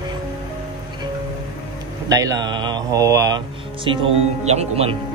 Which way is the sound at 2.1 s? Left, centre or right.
Centre.